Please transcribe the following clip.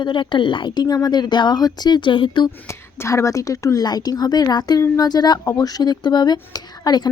ভেতরে একটা লাইটিং আমাদের দেওয়া হচ্ছে, যেহেতু ঝাড়বাতিটা একটু লাইটিং হবে, রাতের নজারা অবশ্যই দেখতে পাবে। আর এখানে।